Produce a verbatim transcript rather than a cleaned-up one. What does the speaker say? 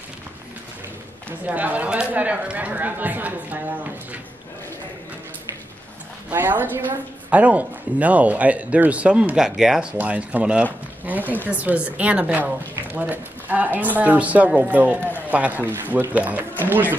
Was Is that what it was? I don't remember. I'm like, This one is biology. Biology room? I don't know. I there's some got gas lines coming up. I think this was Annabelle. What? It, uh, Annabelle. There's several built classes with that. Where's the